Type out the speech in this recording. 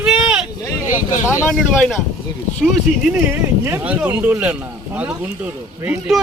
సామాన్యుడు ఆయన చూసి విని ఏం గుంటూరులో అన్న, మాది గుంటూరు. గుంటూరు.